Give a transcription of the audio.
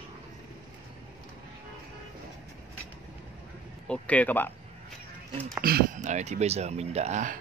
Ok các bạn. Đấy, thì bây giờ mình đã